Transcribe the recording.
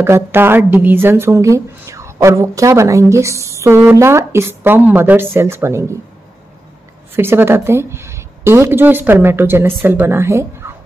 लगातार डिवीजन्स होंगे और वो क्या बनाएंगे, 16 sperm mother cells बनेंगी। फिर से बताते हैं, एक जो स्पर्मेटोजेनस सेल बना है